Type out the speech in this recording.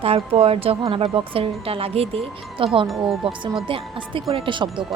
তারপর যখন আবার বক্সেরটা লাগিয়ে দিই তখন ও বক্সের মধ্যে আস্তে করে একটা শব্দ করে।